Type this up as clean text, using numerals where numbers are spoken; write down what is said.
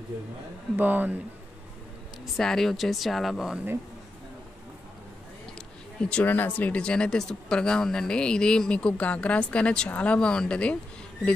బాగుంది. శారీ వచ్చేసి చాలా బాగుంది. ఇది చూడండి, అసలు ఈ డిజైన్ అయితే సూపర్గా ఉందండి. ఇది మీకు గాగ్రాస్కైనా చాలా బాగుంటుంది.